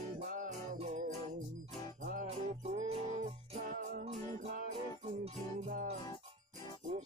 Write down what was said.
Hare, Hare Krishna, Hare Krishna.